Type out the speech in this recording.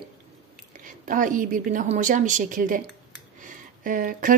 Daha iyi birbirine homojen bir şekilde.